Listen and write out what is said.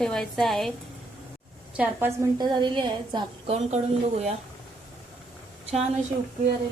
ठेवायचं आहे. 4-5 मिनटं झालेली आहे, झाकण काढून बघूया. छान अशी उकळी आलेली.